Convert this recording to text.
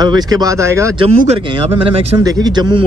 अब इसके बाद आएगा जम्मू करके, यहाँ पे मैंने मैक्सिमम देखी कि जम्मू।